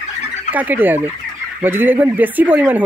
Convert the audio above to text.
কেটে যাবে। বা যদি দেখবেন বেশি পরিমাণে।